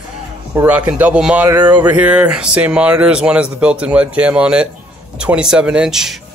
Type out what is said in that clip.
We're rocking double monitor over here. Same monitors, one has the built-in webcam on it. 27-inch.